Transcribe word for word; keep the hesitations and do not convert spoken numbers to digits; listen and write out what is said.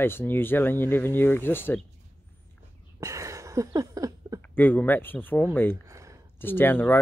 Place in New Zealand you never knew existed. Google Maps informed me. Just down the road.